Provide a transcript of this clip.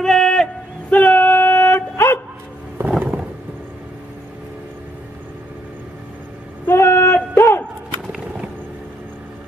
Salute up! Salute down!